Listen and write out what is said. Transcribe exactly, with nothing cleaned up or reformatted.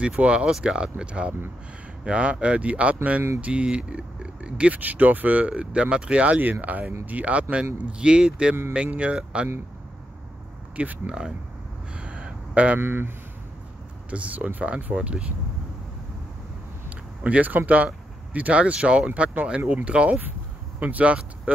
Sie vorher ausgeatmet haben. Ja, äh, die atmen die Giftstoffe der Materialien ein. Die atmen jede Menge an Giften ein. Ähm, das ist unverantwortlich. Und jetzt kommt da die Tagesschau und packt noch einen oben drauf und sagt,